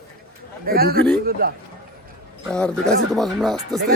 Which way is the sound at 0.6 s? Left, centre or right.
Right.